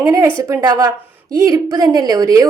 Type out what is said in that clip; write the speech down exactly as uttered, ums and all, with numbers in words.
എങ്ങനെ വിശപ്പുണ്ടാവാ? ഈ ഇരിപ്പ് തന്നെയല്ലേ ഒരേ.